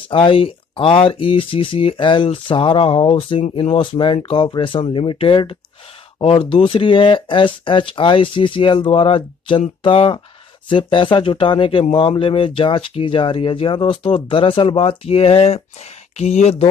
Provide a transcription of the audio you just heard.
SIRECCL Sahara housing investment corporation limited और दूसरी है SHICCL द्वारा जनता से पैसा जुटाने के मामले में जांच की जा रही है। जी हाँ दोस्तों, दरअसल बात यह है कि ये